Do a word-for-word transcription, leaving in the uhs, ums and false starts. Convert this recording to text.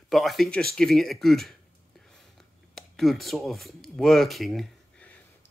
But I think just giving it a good, good sort of working.